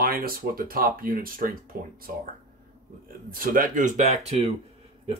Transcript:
Minus what the top unit strength points are. So that goes back to if